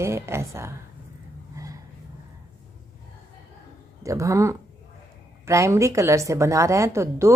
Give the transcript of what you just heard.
ऐसा जब हम प्राइमरी कलर से बना रहे हैं तो दो